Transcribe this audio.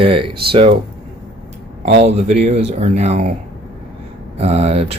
Okay, so all the videos are now